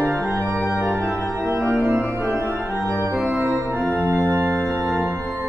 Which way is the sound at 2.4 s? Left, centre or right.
Right.